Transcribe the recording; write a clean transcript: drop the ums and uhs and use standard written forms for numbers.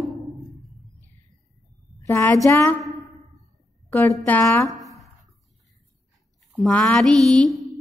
રાજા કરતા મારી.